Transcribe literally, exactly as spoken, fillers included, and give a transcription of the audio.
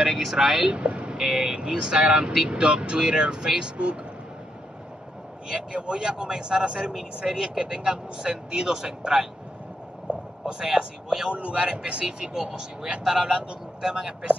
Derek Israel en Instagram, TikTok, Twitter, Facebook. Y es que voy a comenzar a hacer miniseries que tengan un sentido central. O sea, si voy a un lugar específico o si voy a estar hablando de un tema en específico.